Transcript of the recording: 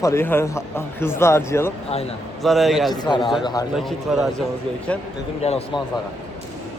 Parayı hızlı harcayalım. Aynen. Nakit Zara'ya geldik o yüzden. var abi, harcamamız Nakit var gereken. harcamamız gereken. Dedim gel Osman Zara.